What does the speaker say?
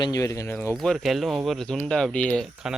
உடைஞ்சு வருகின்றன. ஒவ்வொரு கல்லும் ஒவ்வொரு துண்டாக அப்படியே.